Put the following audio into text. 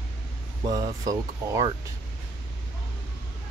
Love folk art.